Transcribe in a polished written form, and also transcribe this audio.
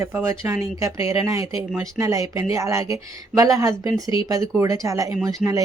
చెప్పవచ్చు అని ఇంకా ప్రేరణ అయితే ఎమోషనల్ అయిపోయింది. అలాగే వాళ్ళ హస్బెండ్ శ్రీపద్ కూడా చాలా ఎమోషనల్.